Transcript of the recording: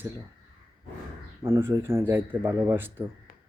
ছিল, মানুষ ওইখানে যাইতে ভালোবাসতো।